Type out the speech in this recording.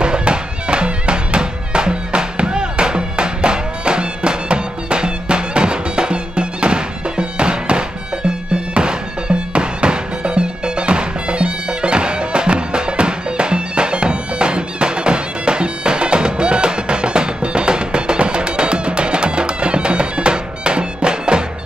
(no speech)